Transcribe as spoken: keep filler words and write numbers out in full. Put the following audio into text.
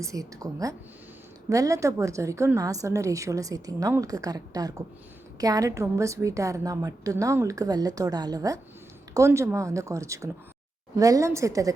சேர்த்துக்கோங்க. வெல்லத்தை பொறுத்த வரைக்கும் நான் சொன்ன ரேஷியோவில் சேர்த்திங்கன்னா உங்களுக்கு கரெக்டாக இருக்கும். கேரட் ரொம்ப ஸ்வீட்டாக இருந்தால் மட்டும்தான் உங்களுக்கு வெல்லத்தோட அளவை கொஞ்சமாக வந்து குறைச்சிக்கணும். வெல்லம் சேர்த்ததுக்கு.